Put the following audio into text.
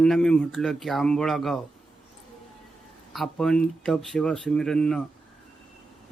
त्यांना मी म्हटलं की आंबोळा गाव आपण तप सेवा सुमिरननं.